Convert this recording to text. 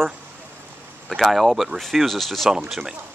The guy all but refuses to sell them to me.